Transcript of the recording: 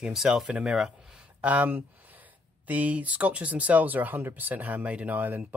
Himself in a mirror. The sculptures themselves are 100% handmade in Ireland.